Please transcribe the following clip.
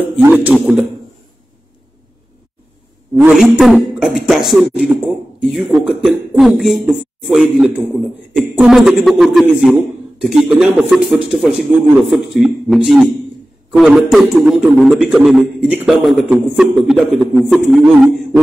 Yina tunkunda woli ten habitation di ko yu ko ka ten combien de foyer dina tunkunda et comment jabi ba organiser ro te ki banyamba fot fot te fa si dodura fot ti mutini ko wona tentu dum to na bi kameme idi ba manga tonku fot ba bida ko ko fot wi wowi.